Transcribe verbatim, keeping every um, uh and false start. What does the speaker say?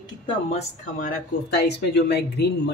कितना मस्त हमारा कोफ्ता है। इसमें जो मैं ग्रीन।